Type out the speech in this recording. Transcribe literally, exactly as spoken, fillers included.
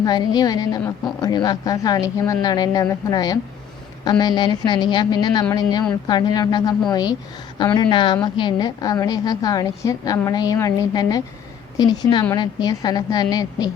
പരിധി വരെ നമുക്ക് ഒഴിവാക്കാൻ സാധിക്കുമെന്നാണ് എന്റെ അഭിപ്രായം. അപ്പോൾ എല്ലാവരും ശ്രദ്ധിക്കുക. പിന്നെ നമ്മളിങ്ങനെ ഉൾക്കാട്ടിലോട്ടൊക്കെ പോയി അവിടെ ഡാമൊക്കെ ഉണ്ട്. അവിടെയൊക്കെ കാണിച്ച് നമ്മളെ ഈ വണ്ടിയിൽ തന്നെ തിരിച്ച് നമ്മളെത്തിയ സ്ഥലത്ത് തന്നെ എത്തി.